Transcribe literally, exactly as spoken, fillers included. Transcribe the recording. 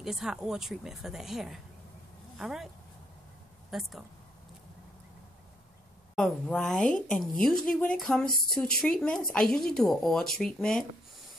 This hot oil treatment for that hair. All right, let's go. All right, and usually when it comes to treatments, I usually do an oil treatment.